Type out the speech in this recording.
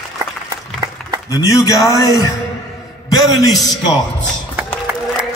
The new guy, Berenice Scott.